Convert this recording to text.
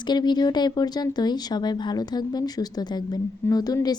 আজকের ভিডিওটা এ পর্যন্তই। সবাই ভালো থাকবেন, সুস্থ থাকবেন। নতুন।